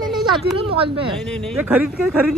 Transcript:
नहीं जाती रे मॉल में। नहीं, नहीं, नहीं। ये खरीद के खरीद।